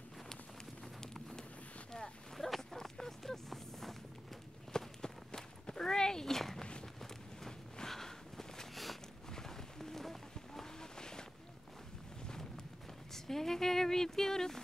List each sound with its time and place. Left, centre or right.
1.0 s wind noise: centre
2.3 s a sound: centre
4.7 s walk: left
6.6 s walk: left
7.9 s a sound: centre
10.8 s vehicle: left
13.1 s speech: centre